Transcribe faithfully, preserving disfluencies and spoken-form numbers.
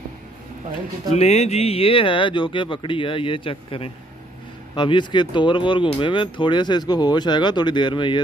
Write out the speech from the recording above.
ले जी, ये है जो कि पकड़ी है, ये चेक करें। अभी इसके तोर वोर घूमे हुए, थोड़े से इसको होश आएगा थोड़ी देर में। ये।